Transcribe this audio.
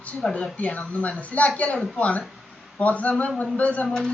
കടുകട്ടിയാണ്, ഒന്ന് മനസ്സിലാക്കിയാൽ എളുപ്പമാണ്. ഫോർത്ത് സെമ്മ് മുൻപ് സെമ്മുകളിൽ.